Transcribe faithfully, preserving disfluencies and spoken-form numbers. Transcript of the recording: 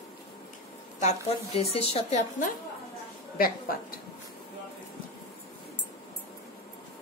তারপর ড্রেসের সাথে আপনার ব্যাক পার্ট।